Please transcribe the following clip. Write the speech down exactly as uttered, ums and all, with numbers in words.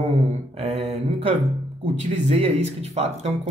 É, nunca utilizei a isca de fato, então.